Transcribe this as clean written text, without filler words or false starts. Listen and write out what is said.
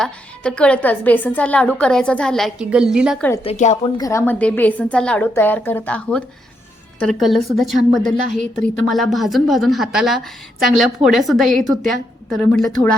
तर कळतंच, बेसनचा लाडू करायचा झाला की गल्लीला कळतं की आपण घरामध्ये बेसनचा लाडू तयार करत आहोत. तर कलरसुद्धा छान बदलला आहे. तर इथं मला भाजून भाजून हाताला चांगल्या फोड्यासुद्धा येत होत्या. तर म्हटलं थोडा.